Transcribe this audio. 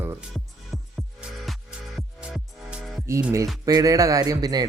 ഈ മിൽക്ക് പേടയുടെ കാര്യം പിന്നെ.